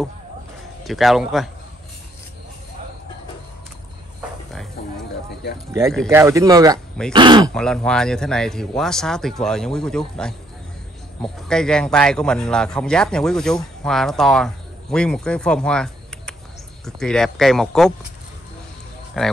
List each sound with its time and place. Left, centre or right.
0.8 s a man's voice: centre
5.7 s speech: centre
7.5 s a man's voice: centre
19.2 s a man's voice: centre